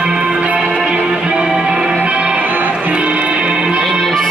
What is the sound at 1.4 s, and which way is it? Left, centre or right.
Music, right.